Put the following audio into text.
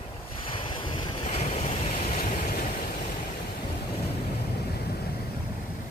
(no speech)